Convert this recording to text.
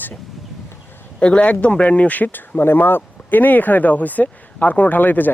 এগুলো একদম brand new sheet, মানে মা এনেই এখানে দেওয়া হয়েছে, আর কোনো ঢালাইতে যায়।